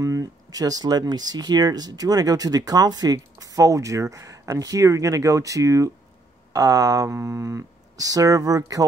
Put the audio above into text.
Just let me see here. You want to go to the config folder, and here you're gonna go to server.